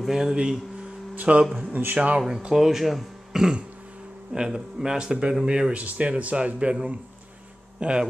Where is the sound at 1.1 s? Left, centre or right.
Right.